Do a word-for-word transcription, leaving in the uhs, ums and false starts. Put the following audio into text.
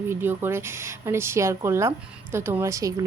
Video করে মানে share করলাম, তো তোমরা সেগুলো।